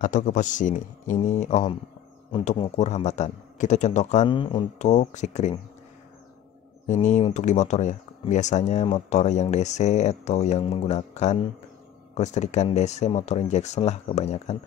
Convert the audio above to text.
Atau ke posisi ini. Ini ohm untuk mengukur hambatan. Kita contohkan untuk sikring. Ini untuk di motor ya. Biasanya motor yang DC atau yang menggunakan kelistrikan DC, motor injection lah kebanyakan.